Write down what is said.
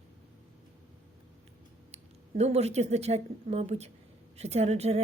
Ну, можуть означати, мабуть, що ця оранжерея.